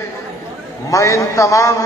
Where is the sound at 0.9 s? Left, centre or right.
Left.